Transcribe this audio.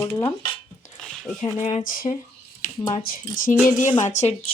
করলাম। এখানে আছে মাছ, ঝিঙে দিয়ে মাছের।